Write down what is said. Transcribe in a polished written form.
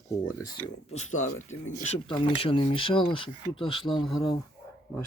Десь його поставити мені, щоб там нічого не мішало, щоб тут шланг грав.